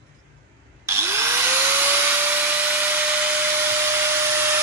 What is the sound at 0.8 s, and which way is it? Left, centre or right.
Tools, centre.